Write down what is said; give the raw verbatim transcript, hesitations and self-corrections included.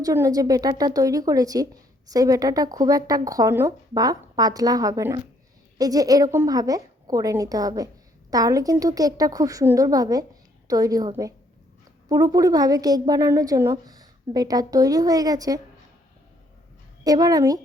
জন্য যে বেটারটা তৈরি করেছি সেই বেটারটা খুব একটা ঘন বা পাতলা হবে না, এই যে এরকমভাবে করে নিতে হবে, তাহলে কিন্তু কেকটা খুব সুন্দরভাবে তৈরি হবে। পুরোপুরিভাবে কেক বানানোর জন্য বেটার তৈরি হয়ে গেছে। এবার আমি।